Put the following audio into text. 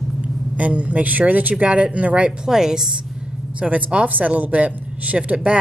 And make sure that you've got it in the right place. So if it's offset a little bit, shift it back.